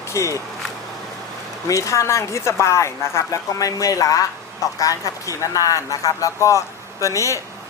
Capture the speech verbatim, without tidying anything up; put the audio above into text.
ขี่ มีท่านั่งที่สบายนะครับ แล้วก็ไม่เมื่อยล้าต่อการขับขี่นานๆนะครับ แล้วก็ตัวนี้